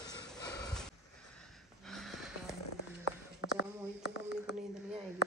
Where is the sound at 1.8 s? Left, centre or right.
Centre.